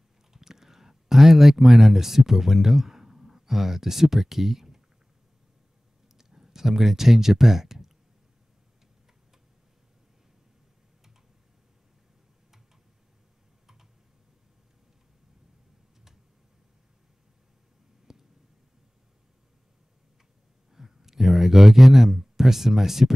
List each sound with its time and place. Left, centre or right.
0.3 s speech: centre
6.1 s speech: centre
18.1 s a sound: centre
20.7 s speech: centre